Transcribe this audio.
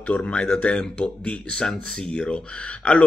Ormai da tempo di San Siro. Allora,